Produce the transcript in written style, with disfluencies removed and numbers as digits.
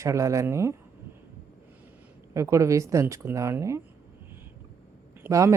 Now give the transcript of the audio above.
మసాలాలన్నీ అవి కూడా వేసి దంచుకుందామండి. బాగా.